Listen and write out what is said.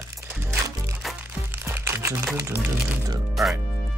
Dun, dun, dun, dun, dun, dun. All right.